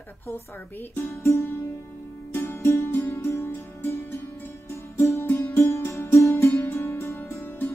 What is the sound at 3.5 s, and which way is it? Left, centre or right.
Music, left.